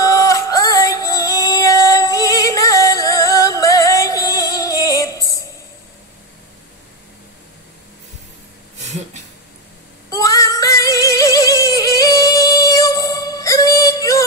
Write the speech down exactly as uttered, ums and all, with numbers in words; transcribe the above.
الحي من الميت ومن يخرج.